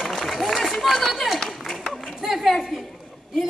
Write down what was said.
Ο δεσιμότατε δεν φεύγει. Είναι